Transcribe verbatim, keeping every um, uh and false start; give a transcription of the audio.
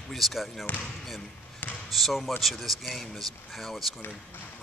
We just got, you know, again, so much of this game is how it's gonna.